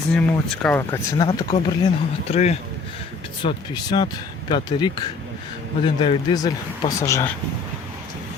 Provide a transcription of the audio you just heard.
Зніму, цікава, яка ціна такого Берлінго. 3 550, п'ятий рік, 1.9 дизель, пасажир.